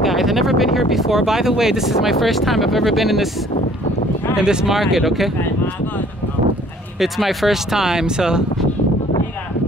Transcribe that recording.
Guys, I've never been here before. By the way, this is my first time I've ever been in this market, okay? It's my first time, so.